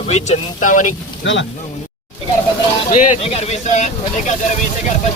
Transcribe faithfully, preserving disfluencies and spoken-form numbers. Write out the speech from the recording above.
वीस चिंतामणी. एक हजार पंधरा, एक हजार वीस, एक हजार वीस, एक हजार.